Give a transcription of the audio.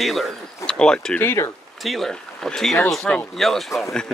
Teeler. I like Teeter. Teeter. Teeler. Well, Teeter's from Yellowstone.